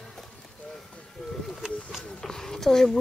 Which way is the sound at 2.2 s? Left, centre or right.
Centre.